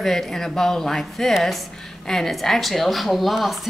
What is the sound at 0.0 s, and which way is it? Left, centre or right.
A woman's voice, centre.